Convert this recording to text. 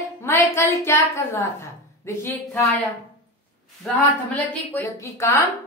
मैं कल क्या कर रहा था, देखिए था आया, रहा था मतलब कि कोई काम।